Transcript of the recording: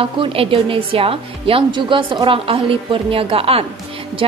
Pelakon Indonesia yang juga seorang ahli perniagaan.